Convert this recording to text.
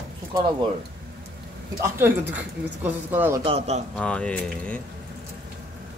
숟가락을. 아, 또 이거 숟가락을 따. 아, 예.